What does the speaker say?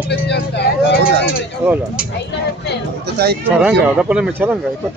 Hola. Hola. Charanga, ahora poneme charanga. Después.